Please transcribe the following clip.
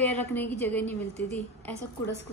पैर रखने की जगह नहीं मिलती थी, ऐसा कुड़स।